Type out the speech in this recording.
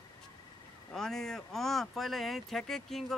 अनि पहिला यहीँ ठ्याक्कै किङको।